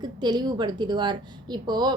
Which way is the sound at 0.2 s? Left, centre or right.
Centre.